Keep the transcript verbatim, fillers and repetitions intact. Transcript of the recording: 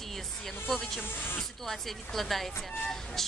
З Януковичем, і ситуація відкладається.